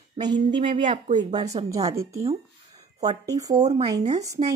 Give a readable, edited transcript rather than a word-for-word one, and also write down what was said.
मैं हिंदी में भी आपको एक बार समझा देती हूँ। 44 माइनस 9।